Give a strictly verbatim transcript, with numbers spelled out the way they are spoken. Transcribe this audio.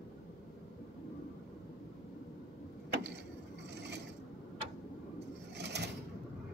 (no speech)